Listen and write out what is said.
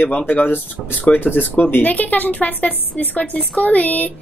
Vamos pegar os biscoitos Scooby. Daí o que que a gente faz com esses biscoitos Scooby?